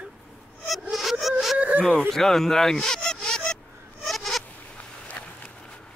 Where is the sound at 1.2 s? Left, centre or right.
Centre.